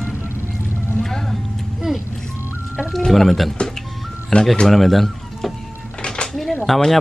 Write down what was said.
Gimana Medan? Enaknya gimana Medan? Namanya